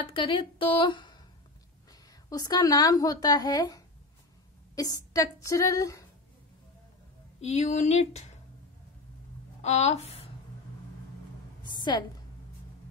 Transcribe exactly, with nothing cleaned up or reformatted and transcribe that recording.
बात करें तो उसका नाम होता है structural unit of cell.